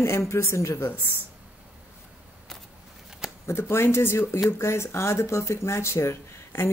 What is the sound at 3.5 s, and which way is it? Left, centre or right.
Speech, left.